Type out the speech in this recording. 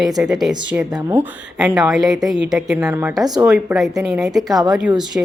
వేసి అయితే టేస్ట్ చేద్దాము. అండ్ ఆయిల్ అయితే హీట్ ఎక్కిందనమాట. సో ఇప్పుడైతే నేనైతే కవర్ యూజ్.